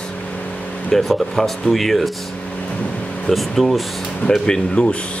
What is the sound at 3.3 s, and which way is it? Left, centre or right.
Speech, centre.